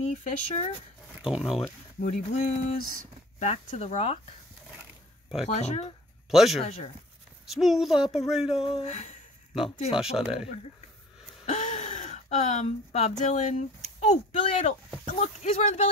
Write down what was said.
Fisher. Don't know it. Moody Blues. Back to the Rock. By Pleasure? Pleasure. Pleasure. Smooth Operator. No, it's not Sade. Bob Dylan. Oh, Billy Idol. Look, he's wearing the Billy